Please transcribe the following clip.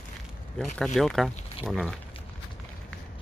Белка, белка. Вон она.